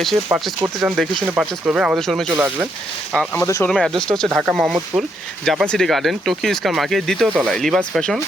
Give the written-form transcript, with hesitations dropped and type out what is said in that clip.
এসে পারচেস করতে চান, দেখে শুনে পারচেস করবেন, আমাদের শোরুমে চলে আসবেন। আর আমাদের শোরুমের অ্যাড্রেসটা হচ্ছে Dhaka Mohammadpur, Japan city garden, Tokyo square market, দ্বিতীয় তলায়, লিবাস ফ্যাশন।